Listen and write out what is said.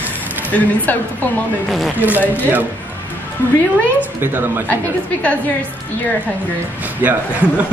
Ele nem sabe que eu tô falando mal dele. You like it? Yeah. Really? It's better than my finger. I think it's because you're hungry. Yeah.